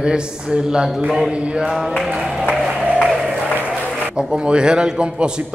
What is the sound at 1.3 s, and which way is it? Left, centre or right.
Speech, right.